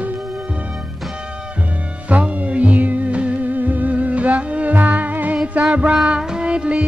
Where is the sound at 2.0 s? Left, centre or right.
Right.